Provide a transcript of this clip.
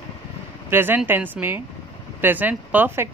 Present tense में present perfect.